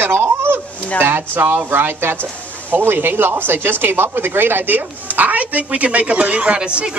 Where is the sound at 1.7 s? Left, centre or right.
Right.